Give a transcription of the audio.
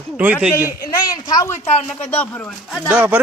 ઢોઈ થઈ ગયો. નહીં, એને થાવું હોય થાવ, નકર 10 ભરવાનું. 10.